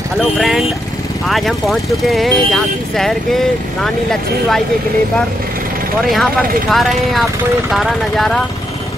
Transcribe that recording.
Hello friend, आज हम पहुंच चुके हैं झांसी शहर के रानी लक्ष्मीबाई के किले पर और यहां पर दिखा रहे हैं आपको ये सारा नज़ारा।